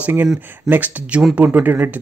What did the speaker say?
In next June 2023.